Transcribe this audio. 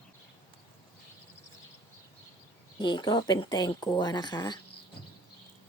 นี่ก็เป็นแตงกวานะคะ